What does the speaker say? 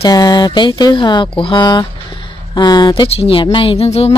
Cha bé thứ họ của họ tới chỉ nhà may run run.